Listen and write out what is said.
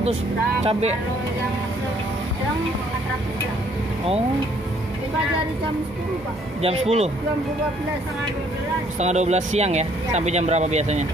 Cabe. Kalau yang sedang 400 ya. Oh. Buka dari jam 10, Pak. Jam 10? Jam 12, setengah 12. Setengah 12 siang ya? Sampai jam berapa biasanya?